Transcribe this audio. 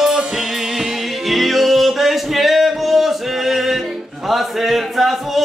I odejść nie może, dwa serca.